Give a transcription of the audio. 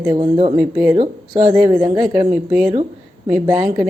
ఉందో మీ పేరు, సో అదేవిధంగా ఇక్కడ మీ పేరు, మీ బ్యాంక్.